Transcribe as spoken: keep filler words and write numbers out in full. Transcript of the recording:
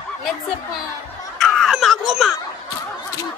Metse pa. Ah, makoma.